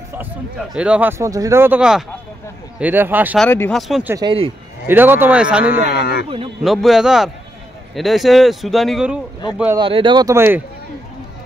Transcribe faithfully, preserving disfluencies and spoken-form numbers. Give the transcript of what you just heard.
এটা পাঁচ পঞ্চাশ। এটা কত কা? এটা পাঁচ সাড়ে দি পাঁচ পঞ্চাশ। এই এটা কত ভাই? সানি নব্বই হাজার। এটা হচ্ছে সুদানি গরু, নব্বই হাজার। এটা কত ভাই?